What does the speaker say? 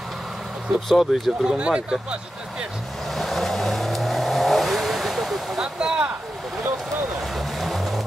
Do przodu idzie w drugą bańkę. Tata! Drugą stroną.